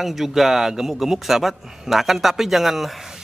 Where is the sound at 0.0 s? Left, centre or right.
Centre.